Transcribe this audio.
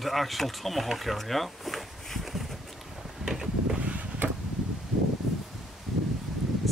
The actual tomahawk area.